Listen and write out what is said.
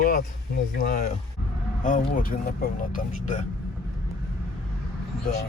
Не знаю. А от він, напевно, там жде. Да.